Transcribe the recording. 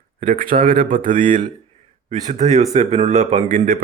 രക്ഷാകര പദ്ധതിയിൽ വിശുദ്ധ യൗസേപ്പിനുള്ള പങ്കിന്റെ.